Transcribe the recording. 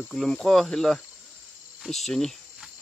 Kulumqo hila ishi cheni.